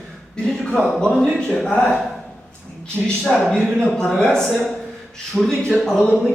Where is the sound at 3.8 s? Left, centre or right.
Centre.